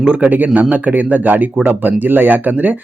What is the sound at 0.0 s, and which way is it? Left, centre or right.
Speech, right.